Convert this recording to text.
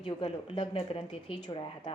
યુગલો લગ્ન ગ્રંથિથી જોડાયા હતા.